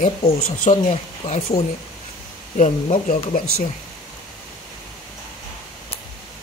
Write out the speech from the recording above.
Apple sản xuất nha, của iPhone ấy. Giờ mình bóc cho các bạn xem.